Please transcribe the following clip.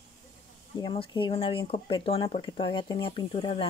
Digamos que hay una bien copetona porque todavía tenía pintura blanca.